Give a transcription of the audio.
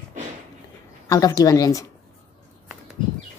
Out of given range.